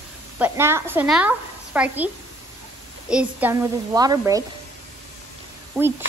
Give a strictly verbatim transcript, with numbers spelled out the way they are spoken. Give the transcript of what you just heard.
But now, so now Sparky is done with his water break. We